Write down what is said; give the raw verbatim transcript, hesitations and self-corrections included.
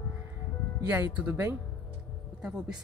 E aí, tudo bem? Eu estava observando.